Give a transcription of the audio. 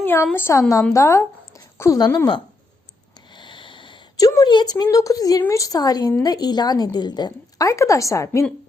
Yanlış anlamda kullanımı. Cumhuriyet 1923 tarihinde ilan edildi. Arkadaşlar,